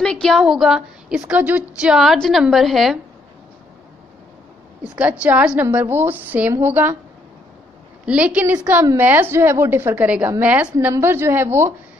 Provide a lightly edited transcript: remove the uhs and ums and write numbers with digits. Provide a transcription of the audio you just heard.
में क्या होगा, इसका जो चार्ज नंबर है, इसका चार्ज नंबर वो सेम होगा, लेकिन इसका मास जो है वो डिफर करेगा। मास नंबर जो है वो